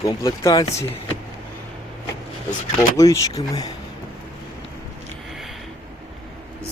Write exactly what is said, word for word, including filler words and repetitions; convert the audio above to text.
Комплектації з поличками.